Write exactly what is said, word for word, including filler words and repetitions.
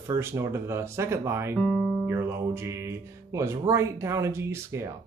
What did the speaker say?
First note of the second line, your low G, was right down a G scale.